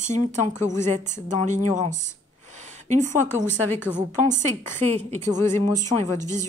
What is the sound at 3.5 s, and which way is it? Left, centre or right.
Speech, centre.